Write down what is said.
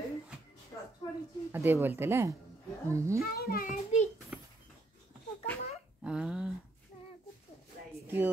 അതേപോലത്തെ അല്ലേ? ആ.